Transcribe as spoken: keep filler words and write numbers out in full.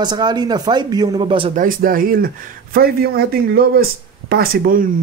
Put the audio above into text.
Sakali na five yung lumabas sa dice dahil five yung ating lowest possible.